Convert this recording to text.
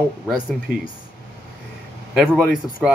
Rest in peace. Everybody subscribe.